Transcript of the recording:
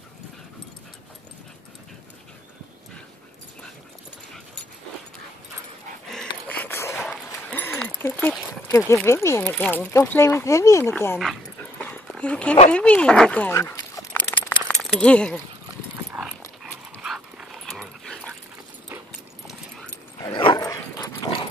Go get Vivian again. Go play with Vivian again. Go get Vivian again. Yeah.